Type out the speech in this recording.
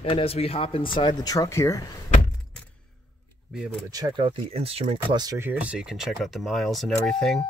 And as we hop inside the truck here, be able to check out the instrument cluster here so you can check out the miles and everything.